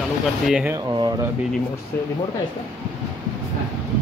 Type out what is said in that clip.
चालू कर दिए हैं और अभी रिमोट से, रिमोट का इसका।